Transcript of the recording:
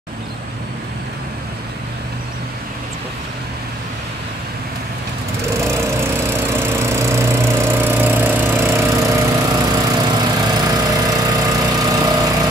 (no speech)